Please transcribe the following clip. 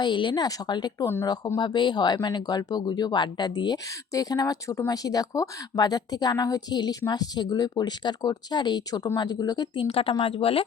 এলে না সকালটা একটু অন্যরকমভাবেই হয়, মানে গল্প গুজব আড্ডা দিয়ে। তো এখানে আমার ছোটো মাসি দেখো বাজার থেকে আনা হয়েছে ইলিশ মাছ, সেগুলোই পরিষ্কার করছে। আর এই ছোটো মাছগুলোকে তিন কাটা মাছ বলে।